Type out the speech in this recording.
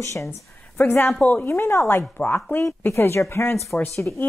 For example, you may not like broccoli because your parents forced you to eat.